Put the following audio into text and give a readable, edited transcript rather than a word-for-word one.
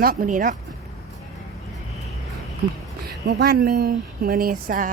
เนาะมื้อนี้เนาะ เมื่อวานหนึ่งมื้อนี้สา